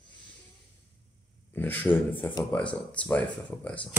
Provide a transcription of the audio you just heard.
Eine schöne Pfefferbeißer, zwei Pfefferbeißer.